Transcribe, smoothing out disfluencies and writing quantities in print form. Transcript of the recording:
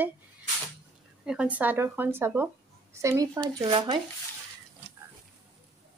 এখন চাদৰখন চাব, চেমি পাট যোৰা হয়।